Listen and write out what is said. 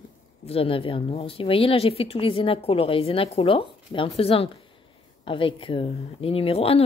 Vous en avez en noir aussi. Vous voyez, là, j'ai fait tous les Zenacolor. Et les Zenacolor, en faisant avec les numéros. Ah non,